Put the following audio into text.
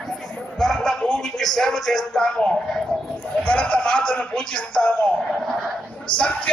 భరత భూమికి సేవ చేస్తాము, భరత మాతను పూజిస్తాము. సత్య.